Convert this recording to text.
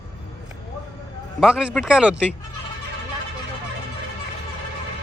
भाकरीचं पीठ काय होती?